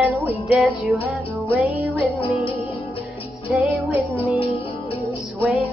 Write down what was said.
We dance, you have a way with me. Stay with me, sway.